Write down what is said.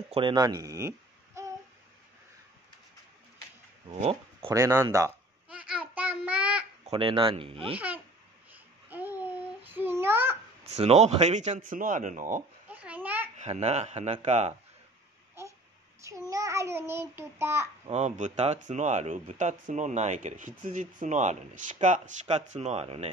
これ何？お、これなんだ。頭。これ何？角。角？まゆみちゃん角あるの？鼻。鼻か。角あるね、豚。あ、豚角ある？豚角ないけど、羊角あるね。鹿角あるね。